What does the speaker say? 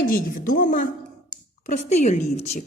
Знайдіть вдома простий олівчик.